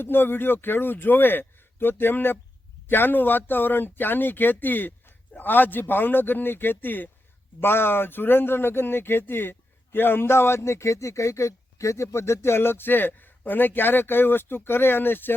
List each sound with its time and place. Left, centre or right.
0.0 s speech: left